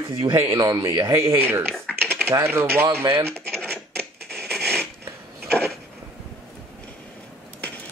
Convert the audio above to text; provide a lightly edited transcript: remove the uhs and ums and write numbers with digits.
Because you hating on me. I hate haters. Say hi to the vlog, man.